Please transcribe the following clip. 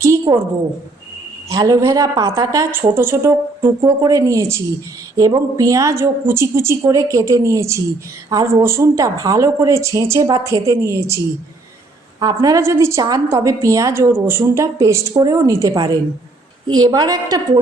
কি করব? অ্যালোভেরা পাতাটা ছোট ছোট টুকরো করে নিয়েছি এবং পেঁয়াজও কুচি কুচি করে কেটে নিয়েছি আর রসুনটা ভালো করে ছেঁচে বা থেতে নিয়েছি। আপনারা যদি চান তবে পেঁয়াজ ও রসুনটা পেস্ট করেও নিতে পারেন। এবার একটা।